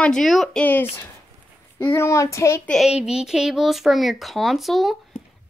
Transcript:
What you want to do is you're going to want to take the AV cables from your console.